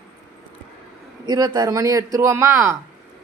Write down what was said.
26 மணி எடுத்துருவோமா?